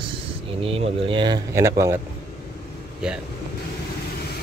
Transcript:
Ini mobilnya enak banget ya.